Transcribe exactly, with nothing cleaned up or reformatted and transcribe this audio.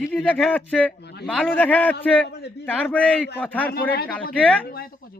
ইটি দেখা যাচ্ছে, বালু দেখা যাচ্ছে। তারপরে এই কথার পরে কালকে।